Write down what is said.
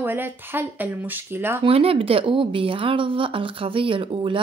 حل المشكلة. ونبدأ بعرض القضية الأولى.